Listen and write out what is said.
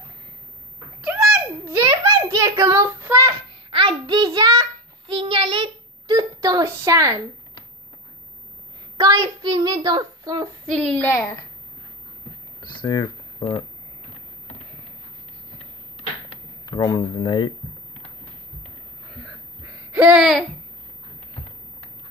Je vais pas dire que mon frère a déjà signalé toute ton chaîne quand il filmait dans son cellulaire. See if Roman.